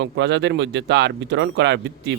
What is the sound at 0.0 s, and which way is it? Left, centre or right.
Speech, right.